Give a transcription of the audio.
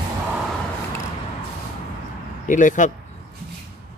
นี่เลยครับ